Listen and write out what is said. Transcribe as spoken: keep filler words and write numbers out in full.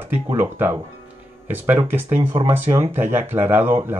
Artículo octavo. Espero que esta información te haya aclarado la